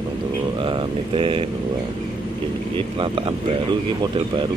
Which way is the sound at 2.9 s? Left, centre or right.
Right.